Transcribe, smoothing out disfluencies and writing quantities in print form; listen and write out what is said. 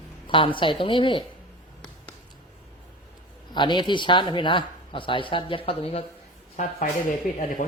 ถ่านใส่ตรงนี้พี่ อันนี้ที่ชาร์จนะพี่นะเอาสายชาร์จยัดเข้าตรงนี้ก็ชาร์จไฟได้เลยพี่อันนี้ผม